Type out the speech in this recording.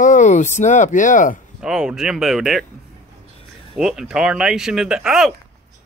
Oh, snap, yeah. Oh, Jimbo, there. What in tarnation is that? Oh!